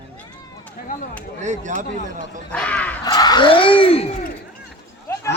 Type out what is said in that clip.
ఏయ్!